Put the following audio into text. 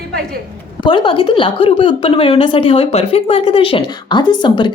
पाहिजे. फळबागेतून लाखो रुपये उत्पन्न मिळवण्यासाठी हवे परफेक्ट मार्गदर्शन. आजच संपर्क.